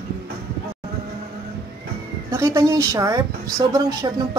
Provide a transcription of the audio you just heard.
Nakita niyo yung sharp? Sobrang sharp ng